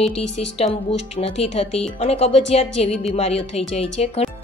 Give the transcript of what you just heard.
System boost નથી થતી અને કબજિયાત જેવી બીમારીઓ થઈ જાય છે.